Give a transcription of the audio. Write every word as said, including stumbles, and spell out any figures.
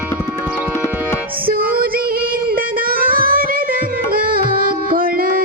ಸೂಜಿಯಿಂದ ದಾರದಂಗ. ಕೊಳ.